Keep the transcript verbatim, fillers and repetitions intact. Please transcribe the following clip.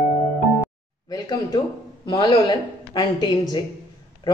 Welcome to Malolan and Team J.